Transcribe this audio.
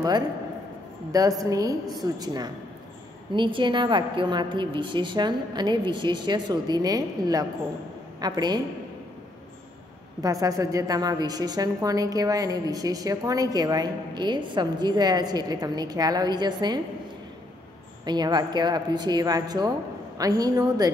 Number 10ની સૂચના: નીચેના વાક્યોમાંથી વિશેષણ અને વિશેષ્ય શોધીને લખો. આપણે ભાષા સજ્જતામાં વિશેષણ કોને કહેવાય અને વિશેષ્ય કોને કહેવાય એ સમજી ગયા છે, એટલે તમને ખ્યાલ આવી જશે. અહીંયા વાક્ય આપ્યું છે એ વાંચો. અહીંનો.